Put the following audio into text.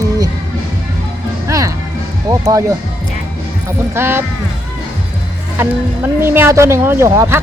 ห้าโอ้พออยู่ ขอบคุณครับ อันมันมีแมวตัวหนึ่งมันอยู่หอพัก